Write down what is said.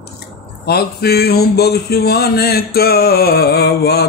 आसी हूँ बख्शवाने का।